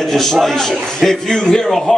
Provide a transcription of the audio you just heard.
Legislation. If you hear a